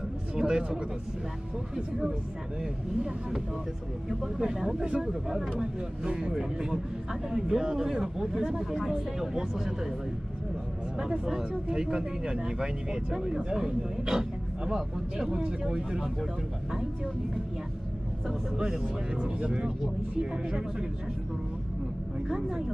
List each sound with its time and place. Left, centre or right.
0.4 s speech: centre
2.6 s speech: centre
4.4 s speech: centre
4.8 s speech: right
11.0 s speech: centre
19.4 s speech: right